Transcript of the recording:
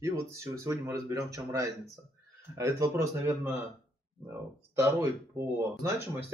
И вот сегодня мы разберем, в чем разница. Этот вопрос, наверное, второй по значимости.